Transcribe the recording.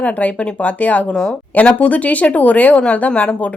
நான் ட்ரை பண்ணி பார்த்தே ஆகணும். ஏன்னா புது டிஷர்ட் ஒரே ஒரு நாள் தான் மேடம் போட்டு.